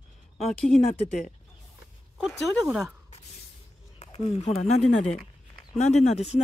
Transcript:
あ、気になってて。こっちおいで、ほら。うん、ほら、なでなで。なでなでしな。